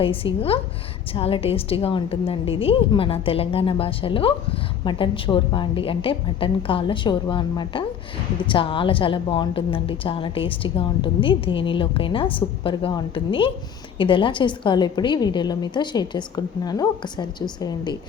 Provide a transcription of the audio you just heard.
స్పైసీగా చాలా టేస్టీగా ఉంటుందండి. ఇది మన తెలంగాణ భాషలో మటన్ షోర్బా అండి, అంటే మటన్ కాళ్ళ షోర్బా అనమాట. ఇది చాలా చాలా బాగుంటుందండి, చాలా టేస్టీగా ఉంటుంది, దేనిలోకైనా సూపర్గా ఉంటుంది. ఇది ఎలా చేసుకోవాలో ఇప్పుడు ఈ వీడియోలో మీతో షేర్ చేసుకుంటున్నాను, ఒక్కసారి చూసేయండి.